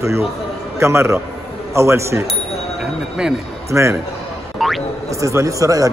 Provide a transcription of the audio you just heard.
To you كم مرة؟ أول شيء. هن 8. 8. أستاذ وليد، شو رأيك؟